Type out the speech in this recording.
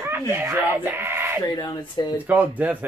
Just dropped it straight on its head. It's called Death.